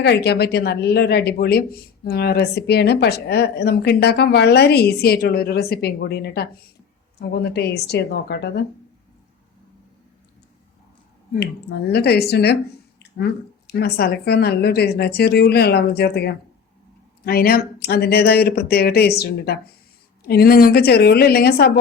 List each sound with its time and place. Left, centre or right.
0.0 s a woman's voice: left
11.9 s a woman's voice: left